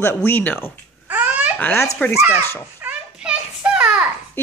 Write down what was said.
That we know. And that's pretty special.